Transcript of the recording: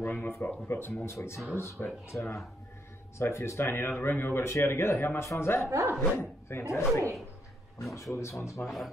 Room we've got some ensuite singles, but so if you're staying in another room, you've all got to share together. How much fun's that? Ah, yeah, fantastic. Hey. I'm not sure this one's smart.